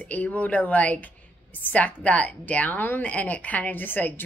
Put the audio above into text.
Able to like suck that down, and it kind of just like